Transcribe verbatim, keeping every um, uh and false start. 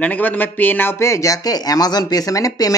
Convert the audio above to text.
लेने के बाद मैं पे नाउ पे जाके अमेजोन पे से मैंने पेमेंट।